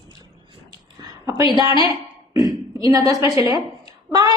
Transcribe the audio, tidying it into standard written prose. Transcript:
അപ്പൊ ഇതാണ് ഇന്നത്തെ സ്പെഷ്യല്. ബൈ.